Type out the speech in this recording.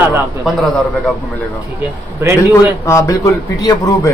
15,000 रुपए का आपको मिलेगा। ठीक है, ब्रांड न्यू है। हाँ बिल्कुल, पीटीए अप्रूव है।